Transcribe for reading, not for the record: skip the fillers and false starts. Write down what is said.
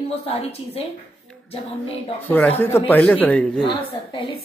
वो सारी चीजें जब हमने डॉक्टर सोराइसिस तो पहले से रही जी। हाँ सर, पहले।